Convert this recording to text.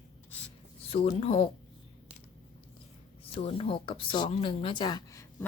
06 06 กับ 21 เนาะจ้ะ